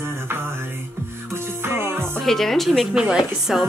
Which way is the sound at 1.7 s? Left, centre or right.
Right.